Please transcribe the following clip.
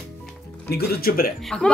निकू तू चुप रह।